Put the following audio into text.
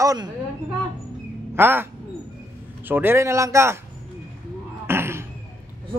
Ha? So dire na lang ka.